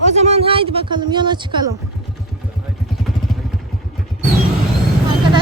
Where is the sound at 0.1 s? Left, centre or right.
Right.